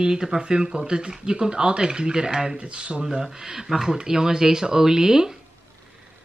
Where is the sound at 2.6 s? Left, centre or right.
Right.